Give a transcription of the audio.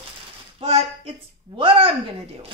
But it's what I'm gonna do.